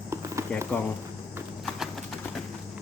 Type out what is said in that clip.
แกะกล่อง